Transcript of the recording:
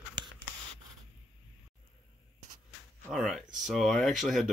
All right, so I actually had to